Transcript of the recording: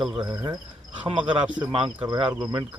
चल रहे हैं। हम अगर आपसे मांग कर रहे हैं, आर्गुमेंट।